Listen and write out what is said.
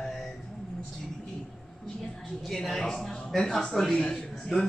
GDP. GNI. GNI. And actually, doon.